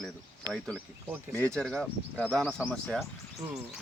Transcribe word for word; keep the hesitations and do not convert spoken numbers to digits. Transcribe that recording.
లేదు రైతులకి. ఓకే. మేజర్గా ప్రధాన సమస్య. ఉమ్.